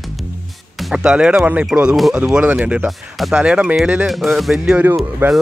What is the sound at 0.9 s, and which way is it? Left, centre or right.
Speech, centre.